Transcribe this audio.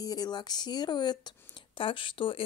И релаксирует, так что